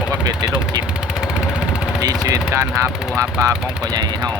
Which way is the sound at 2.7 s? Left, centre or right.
Right.